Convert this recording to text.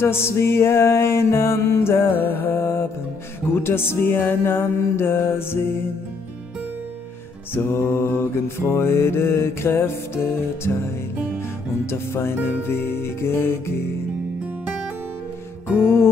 Dass wir einander haben, gut, dass wir einander sehen. Sorgen, Freude, Kräfte teilen und auf einem Wege gehen. Gut.